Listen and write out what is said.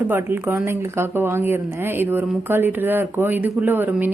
பாட்டில் குழந்தைங்களுக்காக வாங்கியிருந்தேன். இது ஒரு 3/4 லிட்டர் தான் இருக்கும். இதுக்குள்ளே ஒரு மினி.